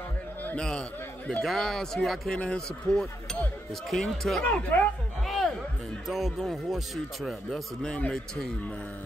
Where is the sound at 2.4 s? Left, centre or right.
Centre.